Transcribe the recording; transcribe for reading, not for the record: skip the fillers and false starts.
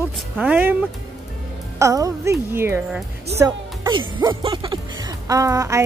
Time of the year. So I